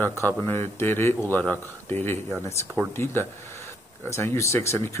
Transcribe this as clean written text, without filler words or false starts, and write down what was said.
Ayakkabını deri olarak, deri yani spor değil de sen 180-200.